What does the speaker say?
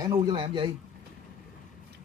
Nuôi chứ làm gì?